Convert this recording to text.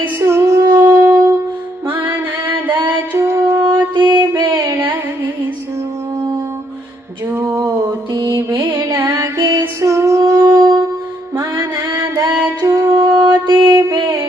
ಬೆಳಗಿಸು, ಮನದ ಜ್ಯೋತಿ ಬೆಳಗಿಸು, ಜ್ಯೋತಿ ಬೆಳಗಿಸು, ಮನದ ಜ್ಯೋತಿ.